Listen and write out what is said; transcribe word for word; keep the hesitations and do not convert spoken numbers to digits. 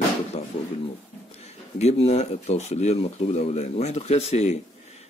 تطلع فوق بالموجب. جبنا التوصيلية المطلوب الأولاني، وحدة قياس إيه؟